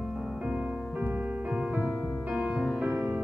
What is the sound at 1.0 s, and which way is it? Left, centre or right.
Music, centre.